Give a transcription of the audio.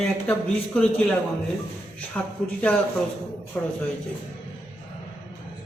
একটা ব্রিজ করেছি লালগঞ্জে, 7 কোটি টাকা খরচ হয়েছে।